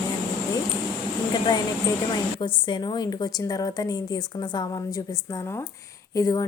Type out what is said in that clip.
అందింది. ఇంకా ట్రైన్ ఎక్కి అయితే మా ఇంటికి వచ్చేసాను. ఇంటికి వచ్చిన తర్వాత నేను తీసుకున్న సామాను చూపిస్తున్నాను. ఇదిగో.